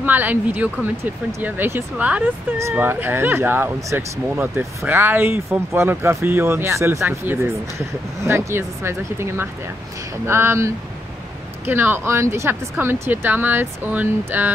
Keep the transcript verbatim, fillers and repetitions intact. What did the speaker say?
Mal ein Video kommentiert von dir. Welches war das denn? Es war ein Jahr und sechs Monate frei von Pornografie und Ja, Selbstbefriedigung. Dank Jesus. Dank Jesus, weil solche Dinge macht er. Ähm, genau, und ich habe das kommentiert damals und ähm,